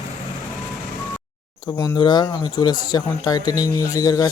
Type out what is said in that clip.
তো বন্ধুরা, আমি চলে এসেছি এখন টাইটানিক মিউজিকের কাছে।